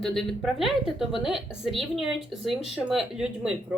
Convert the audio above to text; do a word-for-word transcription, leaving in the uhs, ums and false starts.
Туди відправляєте, то вони зрівнюють з іншими людьми.